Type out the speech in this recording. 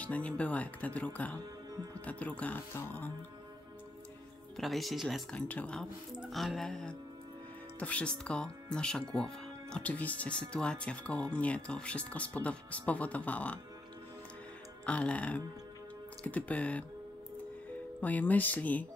Nie była jak ta druga, bo ta druga to prawie się źle skończyła, ale to wszystko nasza głowa. Oczywiście sytuacja wkoło mnie to wszystko spowodowała, ale gdyby moje myśli